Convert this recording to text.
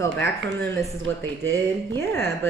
Fell back from them. This is what they did. Yeah, but.